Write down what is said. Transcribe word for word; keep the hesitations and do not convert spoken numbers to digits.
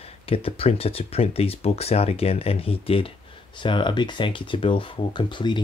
get the printer to print these books out again, and he did. So a big thank you to Bill for completing.